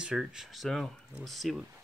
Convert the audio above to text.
Research, so we'll see what.